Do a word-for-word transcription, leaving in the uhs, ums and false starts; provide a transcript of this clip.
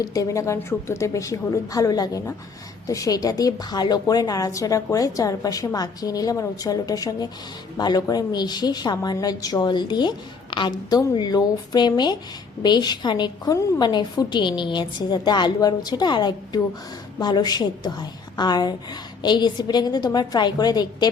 দেবে না, কারণ শুক্তোতে বেশি হলুদ ভালো লাগে না। তো সেইটা দিয়ে ভালো করে নাড়াচাড়া করে চারপাশে মাখিয়ে নিলাম, আর উচ্ছে আলুটার সঙ্গে ভালো করে মিশিয়ে সামান্য জল দিয়ে একদম লো ফ্লেমে বেশ খানিকক্ষণ মানে ফুটিয়ে নিয়েছি, যাতে আলু আর উচ্ছেটা আর একটু ভালো সেদ্ধ হয়। আর এই রেসিপিটা কিন্তু তোমরা ট্রাই করে দেখতে।